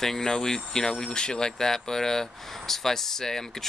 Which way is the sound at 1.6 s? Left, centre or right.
Centre.